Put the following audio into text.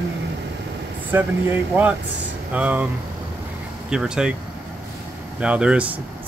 78 watts, give or take. Now there is